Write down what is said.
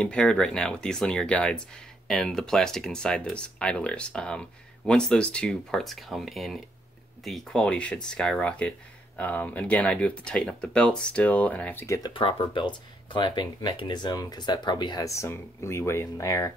Impaired right now with these linear guides and the plastic inside those idlers. Once those two parts come in, the quality should skyrocket. And again, I do have to tighten up the belt still, and I have to get the proper belt clamping mechanism because that probably has some leeway in there.